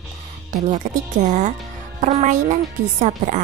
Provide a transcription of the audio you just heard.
Dan yang ketiga, permainan bisa